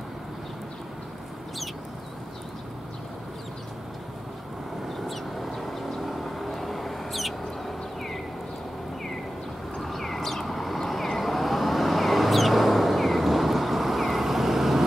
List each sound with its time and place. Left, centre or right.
4.8 s vehicle: centre
9.8 s vehicle: centre